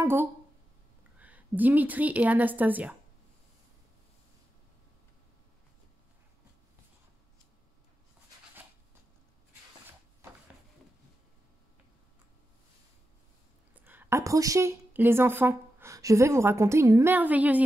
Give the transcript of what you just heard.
Tango. Dimitri et Anastasia. Approchez, les enfants, je vais vous raconter une merveilleuse